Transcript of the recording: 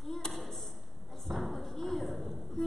Kansas. I think we're here.